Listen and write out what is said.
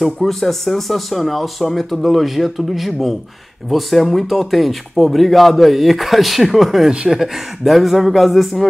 Seu curso é sensacional, sua metodologia é tudo de bom. Você é muito autêntico. Pô, obrigado aí, cativante. Deve ser por causa desse meu